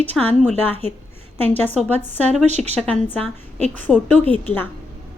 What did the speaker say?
छान मुलं आहेत. त्यांच्यासोबत सर्व शिक्षकांचा एक फोटो घेतला.